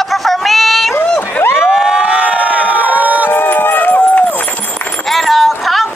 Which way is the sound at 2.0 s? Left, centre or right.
Right.